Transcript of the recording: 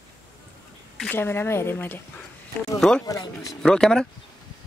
क्यामेरामा हेरेँ मैले। Roll camera.